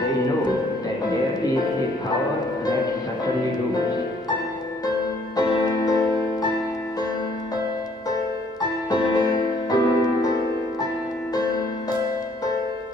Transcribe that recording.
They know that there is a power that certainly rules.